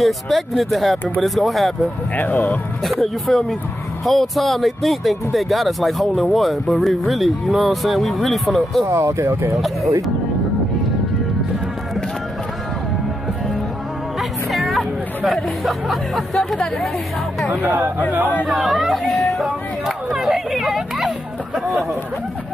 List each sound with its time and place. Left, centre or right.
0.0 s speech: centre
2.1 s speech: left
2.8 s speech: centre
8.8 s speech: right
14.5 s music: centre
17.6 s speech: right
18.5 s speech: centre